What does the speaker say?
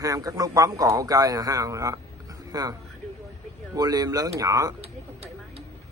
Các nút bấm còn ok nè ha, đó ha. Volume lớn nhỏ.